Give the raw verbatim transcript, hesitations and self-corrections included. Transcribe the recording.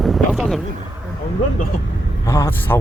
약장 잘 먹네. 안 간다. 아, 사고.